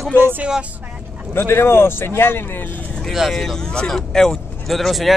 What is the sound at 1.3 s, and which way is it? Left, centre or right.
Speech, left.